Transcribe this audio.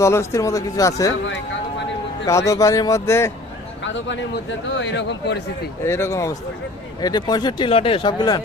জলহস্তির মতো কিছু আছে কাদো পানির মধ্যে, কাদো পানির মধ্যে তো এরকম পরিস্থিতি, এইরকম অবস্থা। এটি 65 লটে সবগুলো।